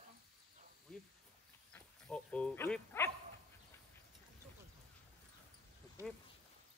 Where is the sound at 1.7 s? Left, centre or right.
Centre.